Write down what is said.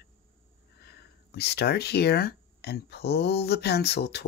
We start here and pull the pencil